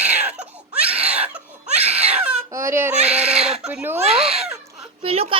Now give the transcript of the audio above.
अरे अरे अरे अरे अरे पिलू, पिलू.